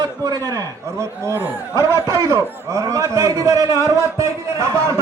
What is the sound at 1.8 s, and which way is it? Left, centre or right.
A man's voice, right.